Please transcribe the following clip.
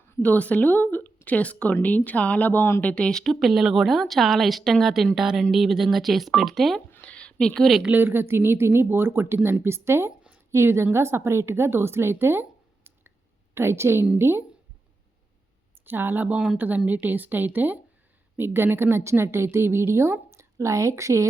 దోశలు చేసుకోండి. చాలా బాగుంటాయి టేస్ట్. పిల్లలు కూడా చాలా ఇష్టంగా తింటారండి ఈ విధంగా చేసి పెడితే. మీకు రెగ్యులర్గా తిని తిని బోర్ కొట్టింది అనిపిస్తే ఈ విధంగా సపరేట్గా దోశలు అయితే ట్రై చేయండి. చాలా బాగుంటుందండి టేస్ట్ అయితే. మీకు గనక నచ్చినట్టయితే ఈ video like, share.